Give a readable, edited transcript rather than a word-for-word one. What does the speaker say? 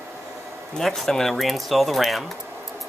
Next, I'm going to reinstall the RAM.